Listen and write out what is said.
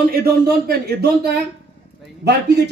Edon don pen edon ta barpi ke.